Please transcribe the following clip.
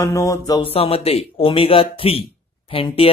मित्रांनो, जवसामध्ये omega 3 fatty.